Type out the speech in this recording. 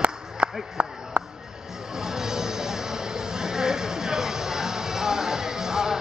Hey, there we go.